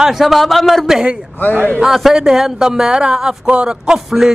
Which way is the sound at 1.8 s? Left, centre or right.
Centre.